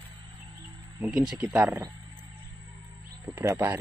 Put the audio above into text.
Mungkin sekitar beberapa hari.